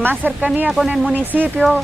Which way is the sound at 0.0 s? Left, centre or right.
Right.